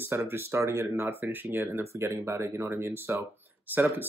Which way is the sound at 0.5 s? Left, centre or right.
Right.